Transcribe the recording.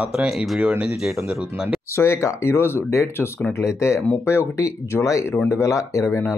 మాత్రమే ఈ వీడియో అనేది చేయడం జరుగుతుందండి. సో ఇక ఈరోజు డేట్ చూసుకున్నట్లయితే 31 జూలై 2024.